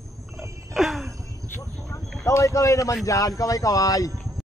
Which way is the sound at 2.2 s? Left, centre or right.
Left.